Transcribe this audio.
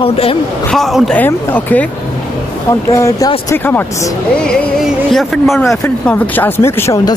H&M, H&M, okay. Und da ist TK Maxx. Hier findet man wirklich alles Mögliche und das.